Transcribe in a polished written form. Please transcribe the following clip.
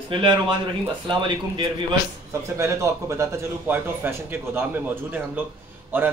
बिस्मिल्लाहिर्रहमानिर्रहीम। अस्सलाम वालेकुम डियर व्यूअर्स। सबसे पहले तो आपको बताता चलूँ, point of fashion के गोदाम में मौजूद है हम लोग और।